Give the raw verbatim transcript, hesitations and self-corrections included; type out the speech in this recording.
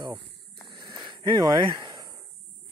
So anyway.